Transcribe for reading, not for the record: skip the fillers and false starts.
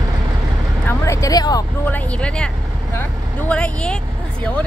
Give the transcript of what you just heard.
เอาเมื่อไหร่จะได้ออกดูอะไรอีกแล้วเนี่ย นะ ดูอะไรอีก เสียว